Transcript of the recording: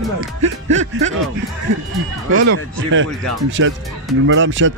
والو. مشات المرأة مشات.